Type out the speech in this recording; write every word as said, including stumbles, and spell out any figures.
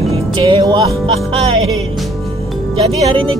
Kecewa. Hai. Jadi hari ini.